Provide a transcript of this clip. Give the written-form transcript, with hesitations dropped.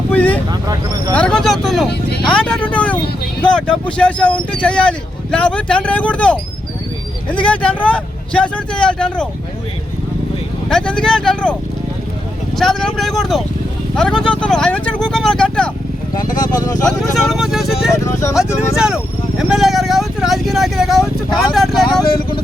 ఇది నరకం చూస్తున్నాం. కాంట్రాక్ట్ ఉంటే ఇగో డబ్బు చేసే ఉంటే చేయాలి, లేకపోతే టెండర్ వేయకూడదు. ఎందుకంటే టెండరు చేసేవాడు చేయాలి టెండరు, లేకపోతే ఎందుకు వేయాలి టెండరు? చేతకానప్పుడు వేయకూడదు. నరకం చూస్తున్నాం. ఆయన వచ్చాడు కూకోమని గంట 10 నిమిషాలు మాకు తెలిసింది. 10 నిమిషాలు ఎమ్మెల్యే గారు కావచ్చు, రాజకీయ నాయకులే కావచ్చు, కాంట్రాక్టర్లే కావచ్చు.